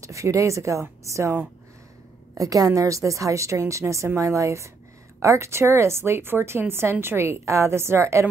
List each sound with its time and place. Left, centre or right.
0.0 s a woman's voice: right
2.3 s a woman's voice: right